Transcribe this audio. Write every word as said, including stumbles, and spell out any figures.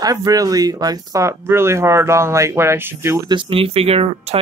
I've really like thought really hard on like what I should do with this minifigure type.